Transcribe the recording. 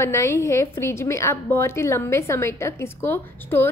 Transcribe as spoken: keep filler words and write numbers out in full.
बनाई है फ्रिज में आप बहुत ही लंबे समय तक इसको स्टोर।